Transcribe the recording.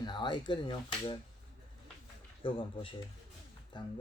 나와 있거든요. 그거 요거 한번 보세요. 당근.